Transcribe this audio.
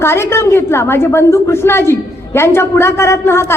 कार्यक्रम घेतला. माझे बंधू कृष्णाजी यांच्या पुढाकारातनं हा.